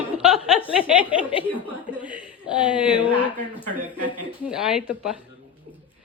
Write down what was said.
ಅಯ್ಯೋ, ಆಯ್ತಪ್ಪ.